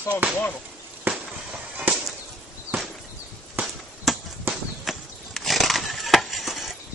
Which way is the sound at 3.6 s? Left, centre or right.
Right.